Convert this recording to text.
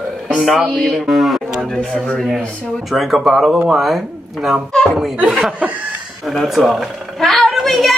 I'm not leaving London ever again. Drank a bottle of wine, now I'm f***ing leaving. And that's all. How do we get